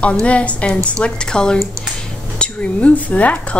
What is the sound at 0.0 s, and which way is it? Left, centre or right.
A woman's voice, centre.